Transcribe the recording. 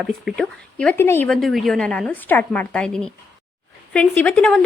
ಭಾವಿಸ್ಬಿಟ್ಟು ಇವತ್ತಿನ ಈ ಒಂದು ವಿಡಿಯೋನ ನಾನು ಸ್ಟಾರ್ಟ್ ಮಾಡ್ತಾ ಇದ್ದೀನಿ. ಫ್ರೆಂಡ್ಸ್, ಇವತ್ತಿನ ಒಂದು